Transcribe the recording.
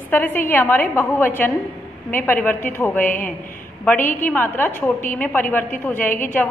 इस तरह से ये हमारे बहुवचन में परिवर्तित हो गए हैं। बड़ी की मात्रा छोटी में परिवर्तित हो जाएगी जब।